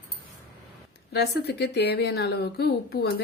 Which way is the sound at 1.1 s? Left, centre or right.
Left.